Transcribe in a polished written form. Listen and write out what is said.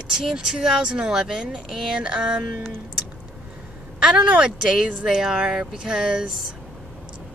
15th, 2011, and I don't know what days they are because